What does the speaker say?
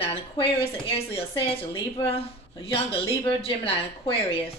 Aquarius, an Aries, Leo, Sag, a Libra, a younger Libra, Gemini, and Aquarius.